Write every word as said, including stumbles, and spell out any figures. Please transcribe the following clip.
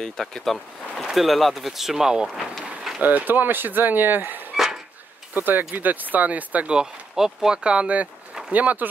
I takie tam, i tyle lat wytrzymało. E, tu mamy siedzenie. Tutaj jak widać stan jest tego opłakany. Nie ma tu